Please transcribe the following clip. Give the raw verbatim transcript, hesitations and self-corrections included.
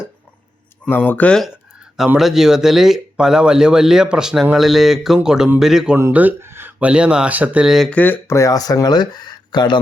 നമുക്ക് നമ്മുടെ ജീവിതത്തിൽ പല വലിയ വലിയ പ്രശ്നങ്ങളിലേക്കും കൊടുമ്പിരി കൊണ്ട് വലിയ നാശത്തിലേക്ക് പ്രയാസങ്ങൾ കട.